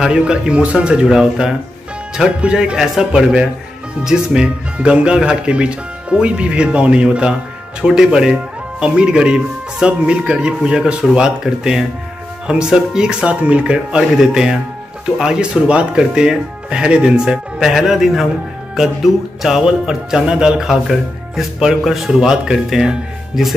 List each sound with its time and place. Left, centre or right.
0.2 s speech: right
1.0 s speech: centre; by 14.0 s right
14.1 s speech: centre
19.4 s speech: centre
20.6 s speech: centre